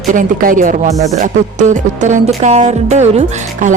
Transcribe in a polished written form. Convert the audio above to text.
ഉത്തരേന്ത്യക്കാരി ഓർമ്മ വന്നത്. അപ്പോൾ ഉത്തരേന്ത്യക്കാരുടെ ഒരു കലാ.